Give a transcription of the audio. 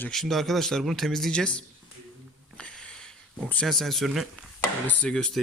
Şimdi arkadaşlar, bunu temizleyeceğiz. Oksijen sensörünü şöyle size göstereyim.